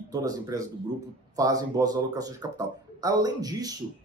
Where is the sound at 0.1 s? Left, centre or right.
Centre.